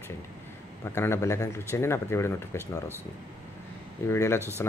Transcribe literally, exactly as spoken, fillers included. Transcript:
చేయండి. పక్కన ఉన్న bell icon click చేయండి. నా ప్రతి వీడియో నోటిఫికేషన్ ద్వారా వస్తుంది. ఈ వీడియోలో చూస్తున్న.